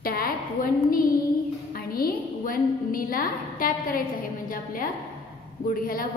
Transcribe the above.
Tap one knee आणि one नीला tap करायचं आहे, म्हणजे आपल्या गुडघ्याला.